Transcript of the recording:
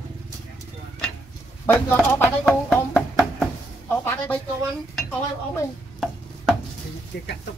3ជាន់អស់បាត់ហើយបងអ៊ំអស់បាត់ហើយ3ជាន់អស់ហើយអ៊ំឯង គេកាក់ទុក។